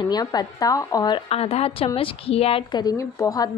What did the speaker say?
धनिया पत्ता और आधा चम्मच घी ऐड करेंगे। बहुत।